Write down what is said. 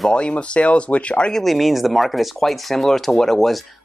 Volume of sales, which arguably means the market is quite similar to what it was